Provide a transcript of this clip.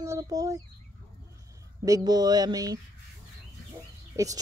Little boy. Big boy, I mean. It's